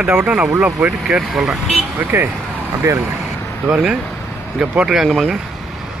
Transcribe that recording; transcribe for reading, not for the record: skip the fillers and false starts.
டவுட்டாக நான் உள்ளே போயிட்டு கேட்டு சொல்கிறேன். ஓகே, அப்படியே இருங்க. இது பாருங்க, இங்கே போட்டிருக்காங்க பாருங்க.